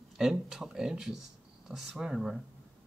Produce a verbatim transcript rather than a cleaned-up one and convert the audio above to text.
And top edges. I swear, bro.